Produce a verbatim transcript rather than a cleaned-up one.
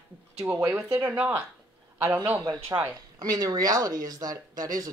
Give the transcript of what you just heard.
Do away with it or not? I don't know. I'm gonna try it. I mean, the reality is that that is a